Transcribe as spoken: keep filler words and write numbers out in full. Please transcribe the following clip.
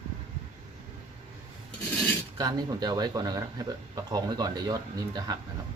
การนี้ผมจะเอาไว้ก่อนนะครับ ให้ประคองไว้ก่อนเดี๋ยวยอดนี้มันจะหักนะครับ